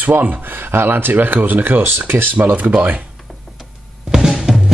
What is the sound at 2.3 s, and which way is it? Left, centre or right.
Speech, right.